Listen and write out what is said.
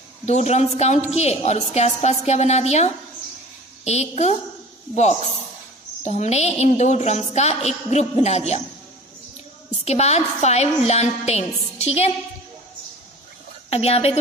दो drums count किए और उसके आसपास क्या बना दिया, एक बॉक्स। तो हमने इन दो ड्रम्स का एक ग्रुप बना दिया। उसके बाद 5 लांटेन्स, ठीक है। अब यहाँ पे।